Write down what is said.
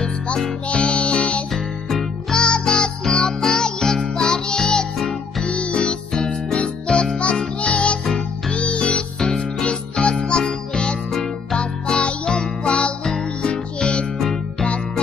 Воскрес. Радостно поет Творец, Иисус Христос воскрес, Иисус Христос воскрес. Воспоем хвалу и честь.